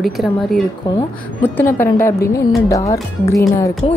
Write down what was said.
பிடிக்கிற மாதிரி இருக்கும். முத்தின பிரண்டை அப்படின்னா இன்னும் டார்க் க்ரீனாக இருக்கும்.